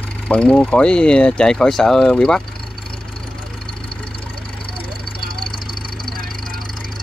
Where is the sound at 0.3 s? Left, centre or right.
Left.